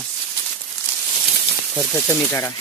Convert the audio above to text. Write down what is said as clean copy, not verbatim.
खर्च कमी करा.